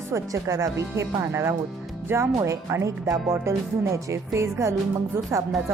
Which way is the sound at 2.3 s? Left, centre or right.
Right.